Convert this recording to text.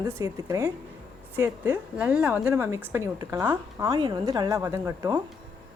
வந்து சேர்த்துக்கிறேன். சேர்த்து நல்லா வந்து நம்ம மிக்ஸ் பண்ணி விட்டுக்கலாம். ஆனியன் வந்து நல்லா வதங்கட்டும்.